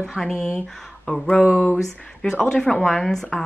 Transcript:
Honey, a rose. There's all different ones.